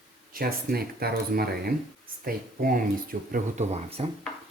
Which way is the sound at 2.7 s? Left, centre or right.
Right.